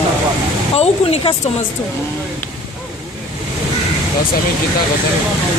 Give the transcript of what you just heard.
Au huku ni customers tu. Sasa mimi nikitaka.